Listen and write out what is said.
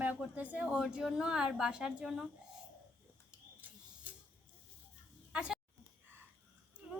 করতেছে ওর জন্য আর বাসার জন্য। আচ্ছা।